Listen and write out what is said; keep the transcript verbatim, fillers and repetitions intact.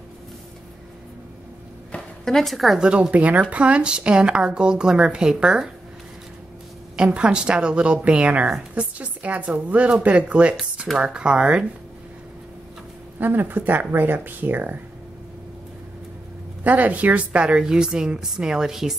Then I took our little banner punch and our gold glimmer paper and punched out a little banner. This just adds a little bit of glitz to our card. I'm gonna put that right up here. That adheres better using snail adhesive.